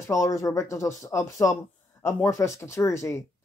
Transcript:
Followers were victims of some amorphous conspiracy.